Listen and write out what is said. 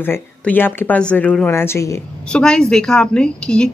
है, तो ये आपके पास ज़रूर होना चाहिए। सो गाइस, देखा आपने कि ये